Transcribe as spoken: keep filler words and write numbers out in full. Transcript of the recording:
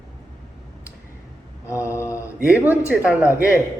어, 네 번째 단락에.